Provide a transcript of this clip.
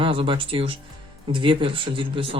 Zobaczcie, już dwie pierwsze liczby są.